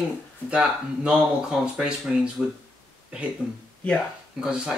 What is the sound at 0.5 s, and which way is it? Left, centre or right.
Speech, centre.